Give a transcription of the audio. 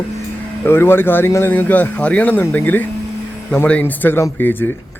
ഒരുപാട് കാര്യങ്ങൾ നിങ്ങൾക്ക് അറിയണമെന്നുണ്ടെങ്കിൽ നമ്മുടെ ഇൻസ്റ്റാഗ്രാം പേജ്.